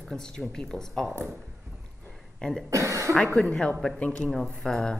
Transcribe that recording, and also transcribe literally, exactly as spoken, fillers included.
Constituent peoples all. And I couldn't help but thinking of uh,